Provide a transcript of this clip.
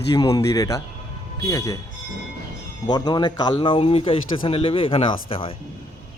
মন্দির এটা, ঠিক আছে। বর্ধমানে কালনা অম্বিকা স্টেশনে নেমে এখানে আসতে হয়।